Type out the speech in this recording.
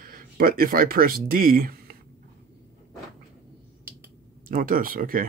But if I press D, no, it does. Okay.